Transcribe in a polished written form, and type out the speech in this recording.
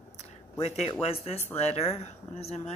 With it was this letter. What is in my